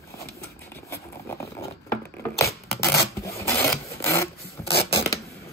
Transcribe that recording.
(no speech)